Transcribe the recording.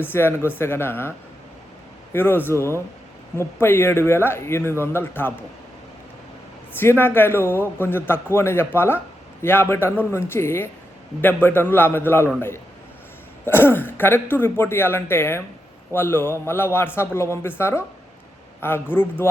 విషయానికి వస్తే కనుక ఈరోజు 37,800 టాపు. చీనాకాయలు కొంచెం తక్కువనే చెప్పాలా, 50 టన్నుల నుంచి 70 టన్నులు ఆ మధ్యలో ఉన్నాయి. కరెక్ట్ రిపోర్ట్ ఇవ్వాలంటే వాళ్ళు మళ్ళీ వాట్సాప్లో పంపిస్తారు, ఆ గ్రూప్ ద్వారా.